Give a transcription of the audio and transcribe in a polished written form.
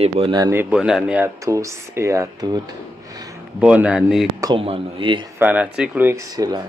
Bonne année, bonne année à tous et à toutes. Bonne année, kòman nou ye? Fanatik Louis Excellent.